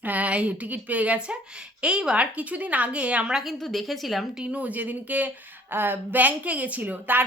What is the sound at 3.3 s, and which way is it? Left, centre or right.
A woman's voice, centre.